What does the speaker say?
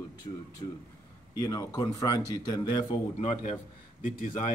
to confront it, and therefore would not have the desire.